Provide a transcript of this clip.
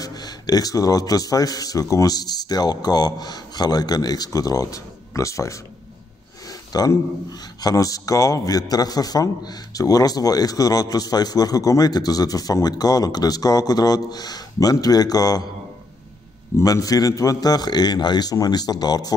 X kwadraat plus 5, so kom ons stel k gelyk aan x kwadraat plus 5. Dan gaan ons k weer terug vervang. So oral waar x kwadraat plus 5 voorgekom het, het ons dit vervang met k, dan kry ons k kwadraat min 2k min 24 en hy is sommer in die standaardvorm.